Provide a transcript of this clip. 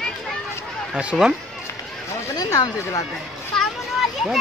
हाँ शुभम, हम अपने नाम से चलाते हैं।